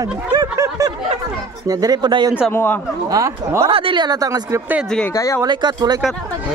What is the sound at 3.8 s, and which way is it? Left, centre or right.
Speech, right.